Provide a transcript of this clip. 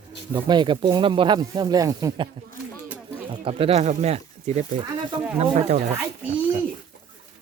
ดอกไม้กระโปรงน้ำบ่ทันน้ำแรง เอากลับไปได้ครับแม่จะได้ไป น้ำพระเจ้าแล้วครับ หลายปี